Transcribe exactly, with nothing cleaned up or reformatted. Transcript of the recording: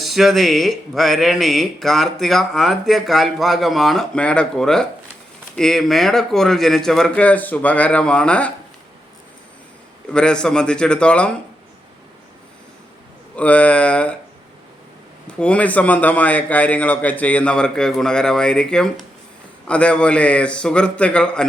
അശ്വതി, ഭരണി, കാർത്തിക ആദ്യ കാൽഭാഗമാണ് മേടക്കൂറ്. ഈ മേടക്കൂറിൽ ജനിച്ചവർക്ക് ശുഭകരമാണ്. ഇവരെ സംബന്ധിച്ചിടത്തോളം ഭൂമി സംബന്ധമായ കാര്യങ്ങളൊക്കെ ചെയ്യുന്നവർക്ക് ഗുണകരമായിരിക്കും. അതേപോലെ സുഹൃത്തുക്കൾ.